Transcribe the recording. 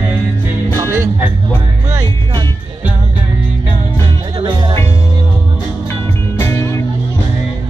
ตอบดิ เมื่อย